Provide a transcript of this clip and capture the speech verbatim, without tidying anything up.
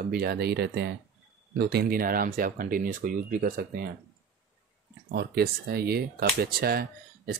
भी ज़्यादा ही रहते हैं, दो तीन दिन आराम से आप कंटिन्यू इसको यूज़ भी कर सकते हैं। और केस है ये काफ़ी अच्छा है। इस।